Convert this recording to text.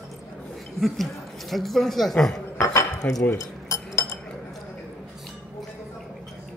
最高の人です。最高です。